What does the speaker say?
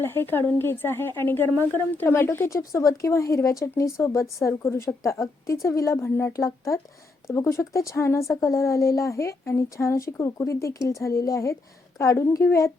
हे काढून घ्यायचं आहे आणि गरमागरम टोमॅटो केचपसोबत किंवा हिरव्या चटणीसोबत सर्व करू शकता. अगदी चवीला भन्नाट लागतात. तर बघू शकता, छान असा कलर आलेला आहे आणि छान अशी कुरकुरीत देखील झालेले आहेत. काढून घेऊयात.